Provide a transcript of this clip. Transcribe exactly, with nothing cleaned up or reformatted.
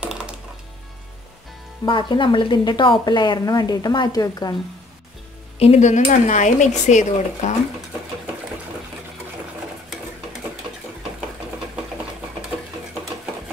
ബാക്കി നമ്മളിതിന്റെ ടോപ്പ് ലെയറിന് വേണ്ടിയിട്ട് മാറ്റി വെക്കുകയാണ്. ഇനി ഇതൊന്ന് നന്നായി മിക്സ് ചെയ്ത് കൊടുക്കാം.